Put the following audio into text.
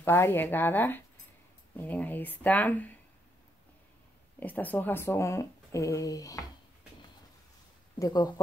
Variegada. Miren, ahí está. Estas hojas son de dos